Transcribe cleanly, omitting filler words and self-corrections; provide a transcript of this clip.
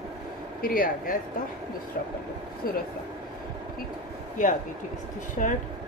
फिर ये आ गया इसका दूसरा पल्लू खूबसूरत सा, ठीक। ये आ गई जी इसकी शर्ट।